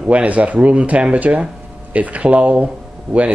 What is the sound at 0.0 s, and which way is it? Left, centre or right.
A man's voice, right.